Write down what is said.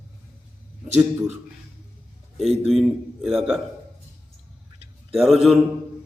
জিতপুর, এই দুই এলাকার 13 জন।